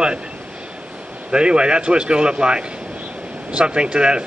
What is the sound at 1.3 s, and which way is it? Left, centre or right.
Speech, right.